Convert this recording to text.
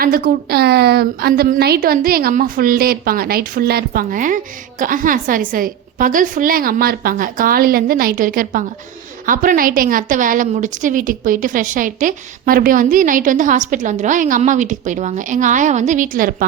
அந்த நைட் வந்து எங்கள் அம்மா ஃபுல் டே இருப்பாங்க. நைட் ஃபுல்லாக இருப்பாங்க. சாரி, பகல் ஃபுல்லாக எங்கள் அம்மா இருப்பாங்க. காலையிலேருந்து நைட் வரைக்கும் இருப்பாங்க. அப்புறம் நைட் எங்கள் அத்தை வேலை முடிச்சுட்டு வீட்டுக்கு போயிட்டு ஃப்ரெஷ் ஆகிட்டு மறுபடியும் வந்து நைட் வந்து ஹாஸ்பிட்டல் வந்துடுவாங்க. எங்கள் அம்மா வீட்டுக்கு போயிடுவாங்க. எங்கள் ஆயா வந்து வீட்டில் இருப்பாங்க.